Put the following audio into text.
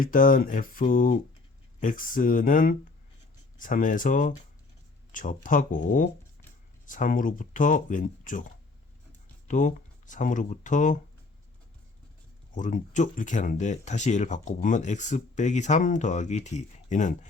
일단 fx는 3에서 접하고 3으로부터 왼쪽, 또 3으로부터 오른쪽 이렇게 하는데, 다시 얘를 바꿔보면 x 빼기 3 더하기 d, 얘는